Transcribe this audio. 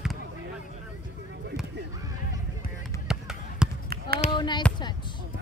Oh, nice touch.